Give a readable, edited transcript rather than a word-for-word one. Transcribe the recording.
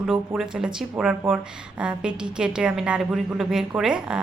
পুড়ে ফেলেছি। পোড়ার পর পেটি কেটে আমি নাড়িভুঁড়িগুলো বের করে।